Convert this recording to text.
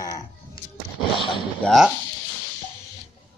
Kelihatan juga.